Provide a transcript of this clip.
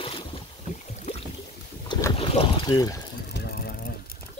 Oh, dude. Hold on, hold on, hold on, hold on.